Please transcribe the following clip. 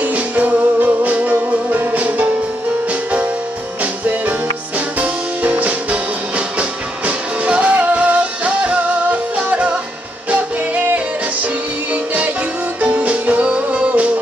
よ。午前3時もうそろそろ溶け出してゆくよ。